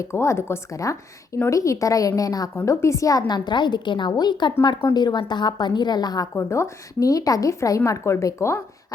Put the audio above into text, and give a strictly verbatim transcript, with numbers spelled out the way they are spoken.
ಅದಕ್ಕೋಸ್ಕರ ನೋಡಿ, ಈ ಥರ ಎಣ್ಣೆಯನ್ನು ಹಾಕ್ಕೊಂಡು ಬಿಸಿ ಆದ ನಂತರ ಇದಕ್ಕೆ ನಾವು ಈ ಕಟ್ ಮಾಡ್ಕೊಂಡಿರುವಂತಹ ಪನ್ನೀರೆಲ್ಲ ಹಾಕ್ಕೊಂಡು ನೀಟಾಗಿ ಫ್ರೈ ಮಾಡ್ಕೊಳ್ಬೇಕು.